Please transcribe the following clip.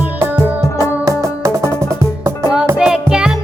মন। তবে কেন?